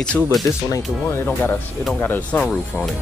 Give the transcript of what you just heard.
Too, but this one ain't the one. It don't got a sunroof on it.